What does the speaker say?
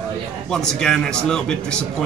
Once again, it's a little bit disappointing.